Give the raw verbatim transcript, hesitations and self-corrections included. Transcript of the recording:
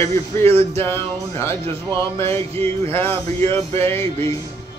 If you're feeling down, I just wanna make you happier, baby.